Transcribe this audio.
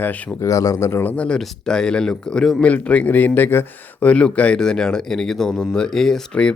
ആഷുമൊക്കെ കലർന്നിട്ടുള്ള നല്ലൊരു style and look, ഒരു military ഗ്രീന്റെ ഒക്കെ ഒരു ലുക്കായിട്ട് തന്നെയാണ് എനിക്ക് തോന്നുന്നത്. ഈ സ്ട്രീറ്റ്.